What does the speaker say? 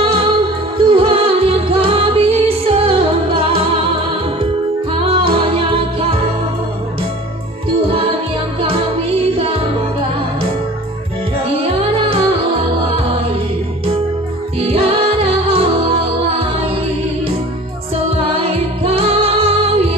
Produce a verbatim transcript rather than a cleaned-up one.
Tuhan yang kami sembah, hanya Kau Tuhan yang kami bangga. Tiada Allah lain, tiada Allah lain selain Kau.